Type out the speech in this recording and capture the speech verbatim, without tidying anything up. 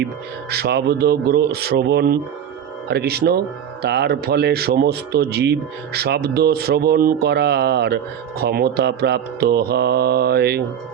শব্দ শ্রবণ, হরে কৃষ্ণ, তার ফলে সমস্ত জীব শব্দ শ্রবণ করার ক্ষমতা প্রাপ্ত হয়।